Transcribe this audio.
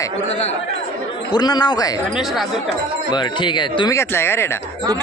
पूर्ण नाव काय? रमेश राजूरकर. बरं, ठीक आहे. तुम्ही घेतलाय का रेडा?